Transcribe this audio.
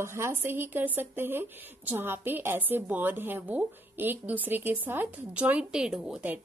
वहां से ही कर सकते हैं जहां पे ऐसे बॉन्ड है वो एक दूसरे के साथ जॉइंटेड हो, दैट.